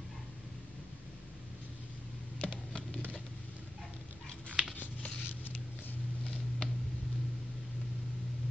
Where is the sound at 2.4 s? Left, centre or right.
Left.